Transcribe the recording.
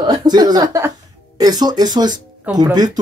Sí, o sea, eso es cumplir tu